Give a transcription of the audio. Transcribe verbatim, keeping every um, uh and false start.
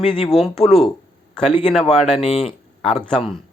వంపులు కలిగినవాడని అర్థం.